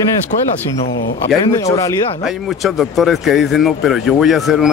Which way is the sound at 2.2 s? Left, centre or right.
Centre.